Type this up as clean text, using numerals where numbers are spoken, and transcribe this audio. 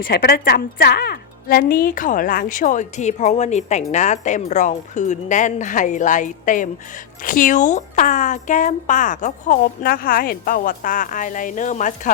ใช้ประจำจ้า และนี่ขอล้างโชว์อีกที เพราะวันนี้แต่งหน้าเต็มรองพื้นแน่นไฮไลท์เต็ม คิ้วตาแก้มปากก็ครบนะคะ เห็นเปล่าว่าตาอายไลเนอร์มัสคา